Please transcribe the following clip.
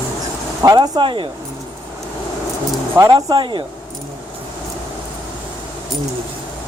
Para sayıyor. Para sayıyor. 17.